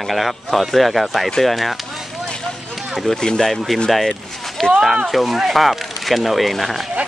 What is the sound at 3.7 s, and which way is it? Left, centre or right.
Speech, centre.